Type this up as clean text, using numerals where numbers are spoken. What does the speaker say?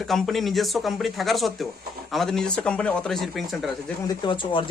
Company, নিজস্ব company থাকার সত্ত্বেও আমাদের নিজস্ব company authorise repairing centre আছে। যেরকম দেখতে পাচ্ছ।